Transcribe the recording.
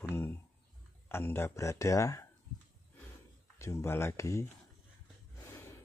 Pun Anda berada, jumpa lagi.